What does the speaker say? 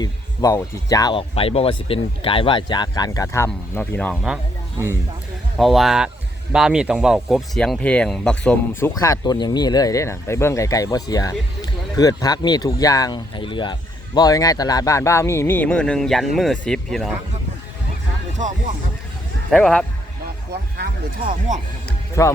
เว้าที่จาออกไปบ่ว่าสิเป็นกายวาจาการกระทำเนาะพี่น้องเนาะ เพราะว่าบ่าวมีต้องเว้ากบเสียงเพลง บักส้มสุกคาต้นยังมีเลยเด้น่ะ ไปเบิ่งไกลๆบ่เชื่อ พืชผักมีทุกอย่างให้เลือก เว้าง่ายๆ ตลาดบ้านบ่าวมี มีมือหนึ่งยันมือ 10 พี่น้อง หรือช่อม่วงครับ ใช่ป่ะครับ ดอกพวงคามหรือช่อม่วงครับ ช่อ